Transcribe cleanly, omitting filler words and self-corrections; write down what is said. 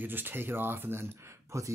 You just take it off and then put the